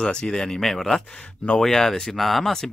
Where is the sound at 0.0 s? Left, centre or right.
Centre.